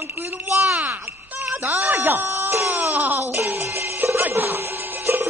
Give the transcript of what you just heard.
君王大哎呀！哎呀！